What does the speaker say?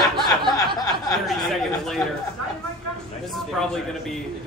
30 seconds later. This is probably going to be.